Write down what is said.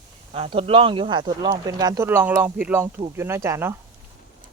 ทดลองอยู่ค่ะ ทดลองเป็นการทดลองลองผิดลองถูกอยู่เนาะจ้ะเนาะ